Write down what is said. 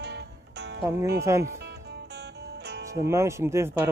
황령산 전망심대에서 바로.